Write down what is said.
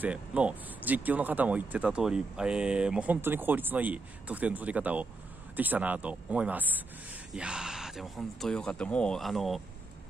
の実況の方も言ってた通り、もう本当に効率のいい得点の取り方をできたなと思います。いやー、でも本当良かった。もう。